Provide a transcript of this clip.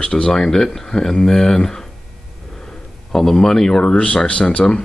Designed it, and then all the money orders I sent him.